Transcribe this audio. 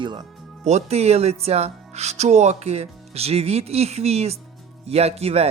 Потилиця, щоки, живіт і хвіст, як і весь.